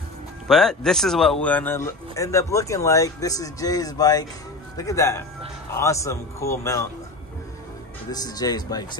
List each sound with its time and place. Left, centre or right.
0.5 s speech: centre
8.1 s speech: centre